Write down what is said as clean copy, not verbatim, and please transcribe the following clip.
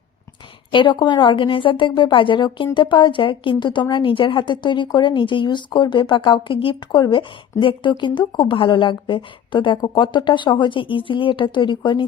এরকমের অর্গানাইজার দেখবে বাজারেও কিনতে পাওয়া যায়, কিন্তু তোমরা নিজের হাতে তৈরি করে নিজে ইউজ করবে বা কাউকে গিফট করবে, দেখতেও কিন্তু খুব ভালো লাগবে। তো দেখো কতটা সহজে ইজিলি এটা তৈরি করে।